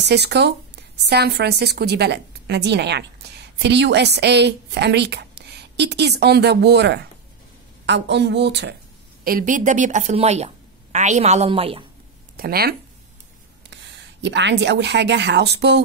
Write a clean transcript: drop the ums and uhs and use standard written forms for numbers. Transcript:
Francisco، سان فرانسيسكو دي بلد، مدينة يعني، في ال USA، في أمريكا. It is on the water أو on water. البيت ده بيبقى في المية، عايم على المية، تمام؟ يبقى عندي أول حاجة house boat.